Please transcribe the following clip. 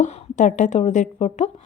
ತಟ್ಟೆ ತೊಳೆದಿಟ್ಬಿಟ್ಟು.